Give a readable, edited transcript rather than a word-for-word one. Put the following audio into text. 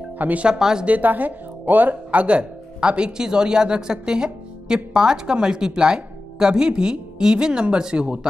हमेशा 5 देता है। और अगर आप एक चीज और याद रख सकते हैं कि 5 का मल्टीप्लाई कभी भी इवन नंबर से होता।